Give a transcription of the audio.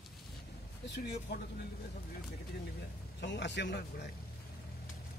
সূর্য photo তুলে নেবে, সব দেখে টেকে নেবে, সঙ্গে আসি আমরা ঘোরাই।